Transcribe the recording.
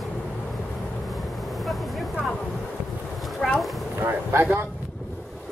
What is your problem? Ralph? All right, back up.